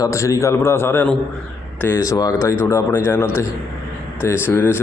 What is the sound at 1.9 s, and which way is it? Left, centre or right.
A man's voice, left.